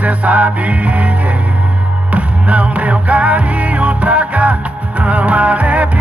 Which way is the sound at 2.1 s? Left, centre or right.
Right.